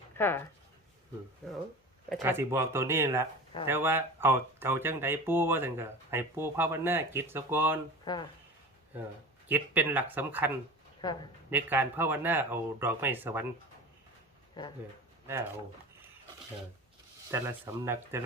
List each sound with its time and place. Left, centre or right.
0.2 s speech: centre
2.2 s speech: centre
8.0 s speech: centre
9.5 s speech: centre
11.0 s speech: centre
11.5 s speech: centre
14.6 s speech: centre
15.3 s speech: centre
17.3 s speech: centre